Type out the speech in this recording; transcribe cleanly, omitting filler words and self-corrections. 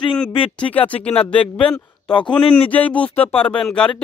Bit ঠিক আছে কিনা দেখবেন, তখনই নিজেই বুঝতে পারবেন গাড়িটি।